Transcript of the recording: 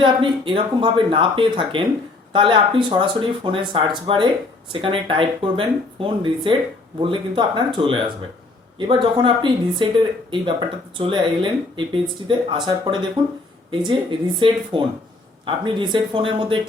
আপনি এরকমভাবে না পেয়ে থাকেন তাহলে আপনি সরাসরি ফোনের সার্চ বারে সেখানে টাইপ করবেন ফোন রিসেট বললে কিন্তু আপনার চলে আসবে। এবার যখন আপনি রিসেটের এই ব্যাপারটাতে চলে এলেন, এই পেজটিতে আসার পরে দেখুন এই যে রিসেট ফোন, আপনি রিসেট ফোনের মধ্যে।